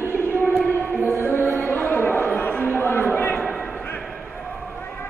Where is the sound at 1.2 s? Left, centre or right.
Left.